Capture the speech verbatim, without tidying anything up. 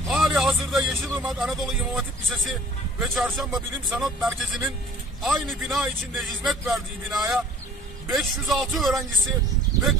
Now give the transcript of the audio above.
Hali hazırda Yeşilırmak Anadolu İmam Hatip Lisesi ve Çarşamba Bilim Sanat Merkezi'nin aynı bina içinde hizmet verdiği binaya beş yüz altı öğrencisi ve